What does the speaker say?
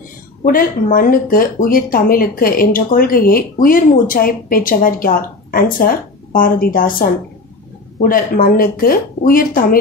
உடல் மண்ணுக்கு உயிர் தமிழுக்கு என்ற கொள்கையை உயிர் மூச்சாய் பெற்றவர் யார்? ஆன்சர் பாரதிதாசன். உடல் மண்ணுக்கு உயிர் தமிழ்.